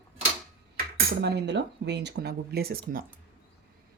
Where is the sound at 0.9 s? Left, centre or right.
Right.